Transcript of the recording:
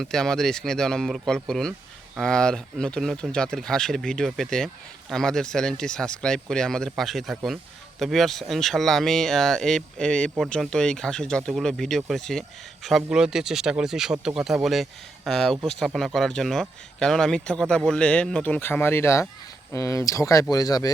আমাদের স্ক্রিনে দেওয়া নম্বর কল করুন। আর নতুন নতুন জাতের ঘাসের ভিডিও পেতে আমাদের চ্যানেলটি সাবস্ক্রাইব করে আমাদের পাশেই থাকুন। তো ভিউয়ার্স, ইনশাল্লাহ আমি এই এই পর্যন্ত এই ঘাসের যতগুলো ভিডিও করেছি সবগুলোতে চেষ্টা করেছি সত্য কথা বলে উপস্থাপনা করার জন্য, কেননা মিথ্যা কথা বললে নতুন খামারিরা ধোকায় পড়ে যাবে।